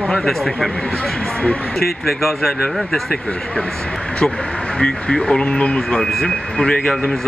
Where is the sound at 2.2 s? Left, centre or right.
Centre.